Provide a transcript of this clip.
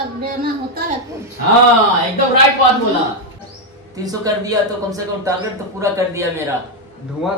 देना होता है कुछ। हाँ एकदम राइट बात बोला। 300 कर दिया तो कम से कम टारगेट तो पूरा कर दिया मेरा। धुआं।